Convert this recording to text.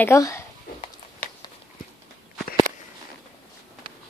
Go.